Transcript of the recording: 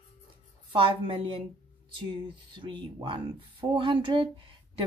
5,231,400.